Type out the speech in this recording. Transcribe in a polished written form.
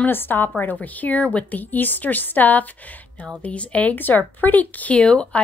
I'm going to stop right over here with the Easter stuff. Now these eggs are pretty cute.